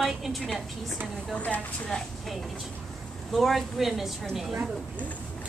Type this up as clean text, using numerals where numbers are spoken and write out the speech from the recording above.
My internet piece, I'm going to go back to that page. Laura Grimm is her name.